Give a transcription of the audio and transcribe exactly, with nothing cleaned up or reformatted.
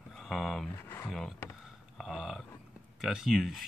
Um, you know, uh, got huge.